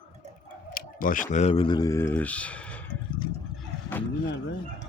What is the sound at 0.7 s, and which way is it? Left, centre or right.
Speech, left.